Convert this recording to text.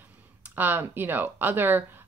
You know, other